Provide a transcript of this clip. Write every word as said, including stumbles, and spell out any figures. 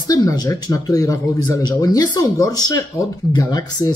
Następna rzecz, na której Rafałowi zależało, nie są gorsze od Galaxy.